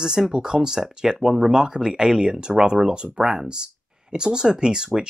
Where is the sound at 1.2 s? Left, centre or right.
Centre.